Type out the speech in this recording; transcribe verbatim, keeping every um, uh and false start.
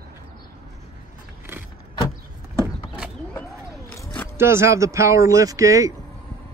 Does have the power lift gate.